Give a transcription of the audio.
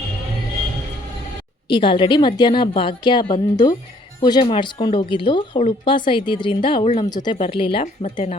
ಈಗ ಆಲ್ರೆಡಿ ಮಧ್ಯಾಹ್ನ ಭಾಗ್ಯ ಬಂದು ಪೂಜೆ ಮಾಡಿಸ್ಕೊಂಡು ಹೋಗಿದ್ಲು. ಅವಳು ಉಪವಾಸ ಇದ್ದಿದ್ದರಿಂದ ಅವಳು ನಮ್ಮ ಜೊತೆ ಬರಲಿಲ್ಲ. ಮತ್ತು.